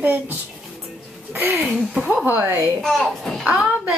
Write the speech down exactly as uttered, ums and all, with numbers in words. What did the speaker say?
Good boy. All.